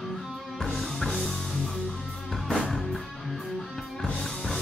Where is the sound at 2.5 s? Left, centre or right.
Centre.